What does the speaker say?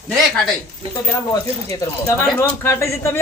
ને ખાટે. એ તો પેલા નોચ્યું તું ખેતરમાં. તમારું નામ ખાટે છે તમે.